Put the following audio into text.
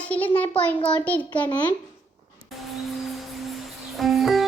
ഇങ്ങനെ പോയിക്കോട്ടിരിക്കാണ്.